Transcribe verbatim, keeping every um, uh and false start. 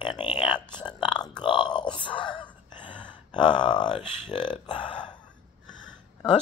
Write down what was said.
Aunts and uncles. Oh, shit. Let's